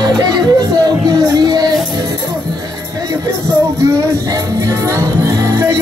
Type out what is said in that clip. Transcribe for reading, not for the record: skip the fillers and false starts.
Make it feel so good, yeah. Make it feel so good. Make